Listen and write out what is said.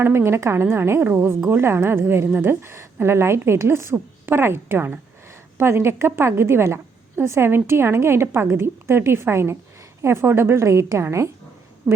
കാണുമ്പോൾ ഇങ്ങനെ കാണുന്നതാണ്. റോസ് ഗോൾഡ് ആണ് അത് വരുന്നത്. നല്ല ലൈറ്റ് വെയ്റ്റിൽ സൂപ്പർ ഐറ്റം ആണ്. അപ്പോൾ അതിന്റെയൊക്കെ പകുതി വില, 70 ആണെങ്കിൽ അതിന്റെ പകുതി 35-ന് അഫോർഡബിൾ റേറ്റ് ആണ്.